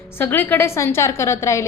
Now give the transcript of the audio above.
सगळीकडे संचार करत राहिले.